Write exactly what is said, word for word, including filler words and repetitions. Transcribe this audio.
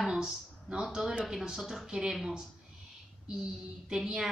¿No? Todo lo que nosotros queremos. Y tenía